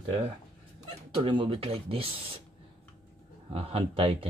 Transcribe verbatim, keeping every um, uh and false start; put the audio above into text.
There, to remove it like this. Uh, hand tighten.